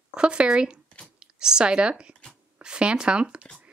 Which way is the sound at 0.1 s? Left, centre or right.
Right.